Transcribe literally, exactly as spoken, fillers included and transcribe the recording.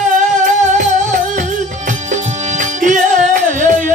Yeah.